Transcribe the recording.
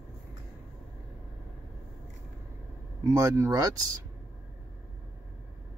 Mud and ruts.